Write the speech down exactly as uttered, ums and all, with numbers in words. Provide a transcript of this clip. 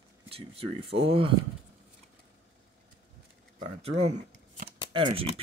Two, three, four. Burn through them. Energy.